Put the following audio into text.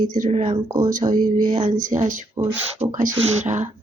이들을 안고 저희 위에 안수하시고 축복하시니라.